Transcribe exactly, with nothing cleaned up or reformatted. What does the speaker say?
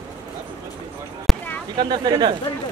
Sikandar sir इधर।